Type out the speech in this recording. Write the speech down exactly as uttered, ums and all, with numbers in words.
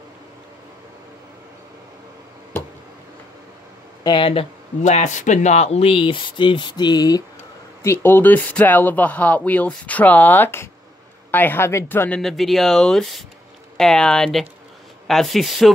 And last but not least is the, the older style of a Hot Wheels truck I haven't done in the videos, and as the silver.